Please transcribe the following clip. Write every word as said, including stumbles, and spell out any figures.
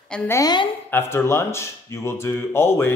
And then? After lunch, you will do always.